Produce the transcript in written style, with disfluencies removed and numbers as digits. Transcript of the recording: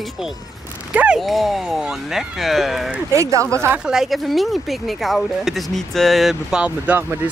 Spon. Kijk! Oh, lekker. Ik dacht, we gaan gelijk even een mini-picknick houden. Dit is niet bepaald mijn dag, maar dit